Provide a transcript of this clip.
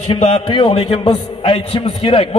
Kimda haqqi yo'q, lekin biz aytishimiz kerak.